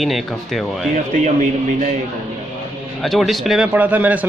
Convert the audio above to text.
एक हफ्ते हुआ है। 3 हफ्ते या महीना एक हो गया। अच्छा, वो डिस्प्ले में पड़ा था, मैंने।